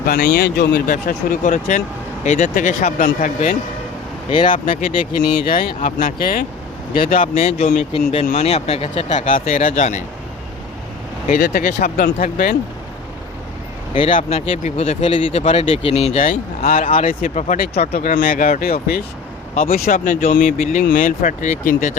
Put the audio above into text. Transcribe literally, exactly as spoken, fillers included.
বানিয়ে জমির ব্যবসা শুরু করেছেন, এদের থেকে সাবধান থাকবেন। এরা আপনাকে ডেকে নিয়ে যায়। আপনাকে যেহেতু আপনি জমি কিনবেন মানে আপনার কাছে টাকা আছে, এরা জানে। এদের থেকে সাবধান থাকবেন, এরা আপনাকে বিপদে ফেলে দিতে পারে, ডেকে নিয়ে যায়। আর আর এসি প্রপার্টি চট্টগ্রামে এগারোটি অফিস। অবশ্যই আপনার জমি, building, mail factory কিনতে।